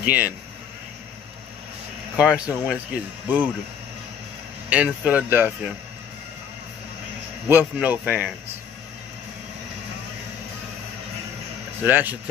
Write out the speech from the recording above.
Again, Carson Wentz gets booed in Philadelphia with no fans. So that should